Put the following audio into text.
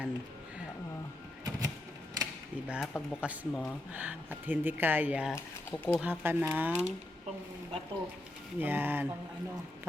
Oo. Diba? Pagbukas mo at hindi kaya, kukuha ka ng Pang bato. Yan. Pang ano.